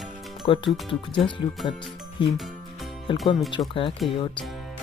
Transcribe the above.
Kwa tuktuk. Just look at him. Alikuwa amechoka yake yote.